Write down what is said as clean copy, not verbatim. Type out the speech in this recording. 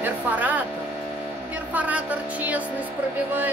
Перфоратор. Перфоратор честность пробивает.